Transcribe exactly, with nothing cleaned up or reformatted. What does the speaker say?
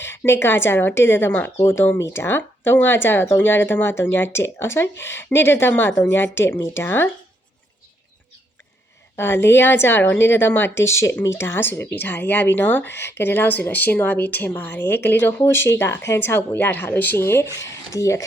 နှစ်ကကြတော့တစ်ဒသမကိုးသုံးမီတာသုံးကကြတော့သုညဒသမသုညတစ် oh sorry နှစ်ဒသမသုညတစ်မီတာအာလေးကကြတော့နှစ်ဒသမတစ်ရှစ်မီတာဆိုပြီးပြထားတယ်ရပြီနော်။ကဲဒီလောက်ဆိုတော့ရှင်းသွားပြီထင်ပါတယ်။ကလေးတို့ဟိုးရှိကအခန်းခြောက်ကိုရထားလို့ရှိရင်ဒီ